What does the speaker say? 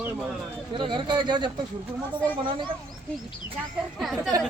तेरा घर का है क्या? जब तक सुरकुरमा को बोल बनाने का।